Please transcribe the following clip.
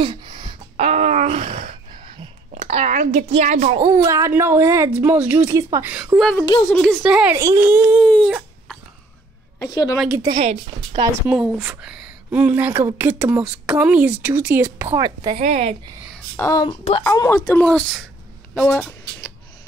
I get the eyeball. Oh, I know head's most juiciest part. Whoever kills him gets the head. I killed him. I get the head. Guys, move. I go get the most gummiest, juiciest part, the head. But I want the most. You know what?